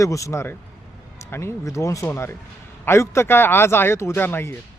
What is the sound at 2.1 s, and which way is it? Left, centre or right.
Speech, left.